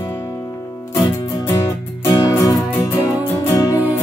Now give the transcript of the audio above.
I don't